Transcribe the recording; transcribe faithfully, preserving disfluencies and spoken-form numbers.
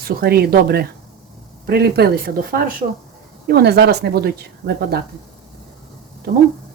Сухарі добре приліпилися до фаршу, і вони зараз не будуть випадати. Тому